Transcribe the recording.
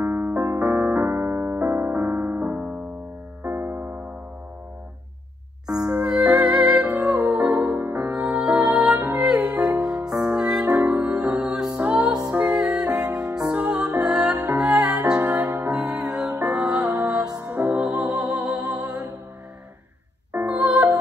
Se tu m'ami, se tu sospiri, so per me gentil pastor.